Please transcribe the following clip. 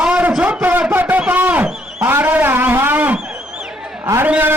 ஆறு சூப்பர் தொட்டப்பா. ஆஹா, அருமையான.